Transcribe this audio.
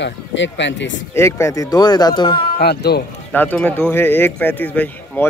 1.35। 1.35। दो है दांतों में? हाँ दो। दांतों में दो है, 1.35 भाई। मॉल।